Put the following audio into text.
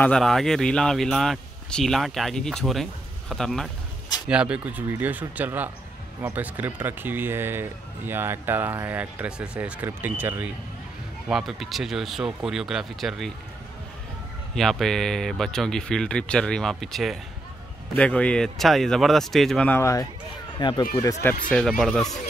ज़रा आगे रीला वीला चीला के आगे की छोरे खतरनाक। यहाँ पे कुछ वीडियो शूट चल रहा, वहाँ पे स्क्रिप्ट रखी हुई है, यहाँ एक्टर है एक्ट्रेसेस है, स्क्रिप्टिंग चल रही। वहाँ पे पीछे जो है सो कोरियोग्राफी चल रही। यहाँ पे बच्चों की फील्ड ट्रिप चल रही वहाँ पीछे। देखो ये अच्छा, ये ज़बरदस्त स्टेज बना हुआ है, यहाँ पे पूरे स्टेप्स है ज़बरदस्त।